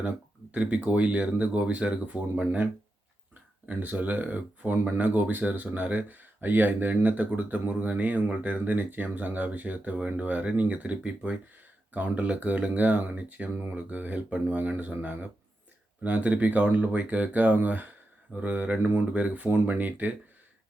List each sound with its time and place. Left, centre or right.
0.5 s speech: right
3.7 s speech: right